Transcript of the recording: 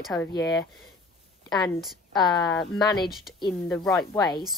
Time of year and managed in the right way.